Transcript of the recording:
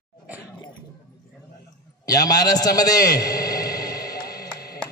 या महाराष्ट्रामध्ये.